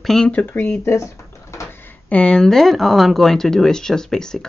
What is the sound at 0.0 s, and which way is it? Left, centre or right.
Speech, centre.